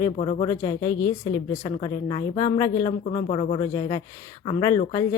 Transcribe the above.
বড় বড় জায়গায় গিয়ে সেলিব্রেশন করে। নাইবা আমরা গেলাম কোনো বড় বড় জায়গায়, আমরা লোকাল।